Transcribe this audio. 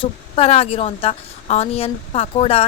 Super ಆಗಿರೋಂಥ onion pakoda.